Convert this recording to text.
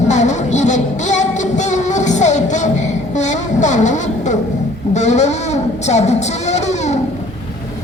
പണം ഇരട്ടിയാക്കി തരുന്നൊരു സൈറ്റിൽ ഞാൻ പണമിട്ടു. ദൈവമേ, ചതിച്ചില്ലേടി.